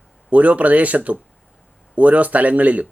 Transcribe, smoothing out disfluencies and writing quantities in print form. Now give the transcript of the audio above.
ഓരോ പ്രദേശത്തും ഓരോ സ്ഥലങ്ങളിലും.